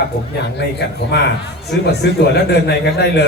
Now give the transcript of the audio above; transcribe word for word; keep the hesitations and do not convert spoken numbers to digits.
ผมอย่างในกันเข้ามา ซื้อบัตรซื้อตั๋วแล้วเดินในกันได้เลย